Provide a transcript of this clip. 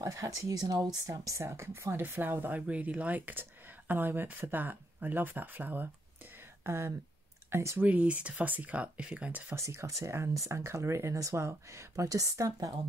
But I've had to use an old stamp set. I couldn't find a flower that I really liked, and I went for that. I love that flower. And it's really easy to fussy cut if you're going to fussy cut it and colour it in as well. But I've just stamped that on.